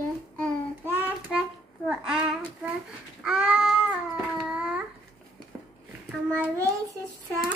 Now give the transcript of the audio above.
Forever. Ah, my.